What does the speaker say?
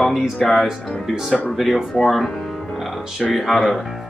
On these guys, I'm going to do a separate video for them, show you how to